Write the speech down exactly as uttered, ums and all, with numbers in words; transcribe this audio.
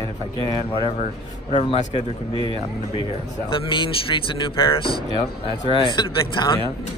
If I can, whatever, whatever my schedule can be, I'm gonna be here. So the mean streets of New Paris. Yep, that's right. Is it a big town? Yeah.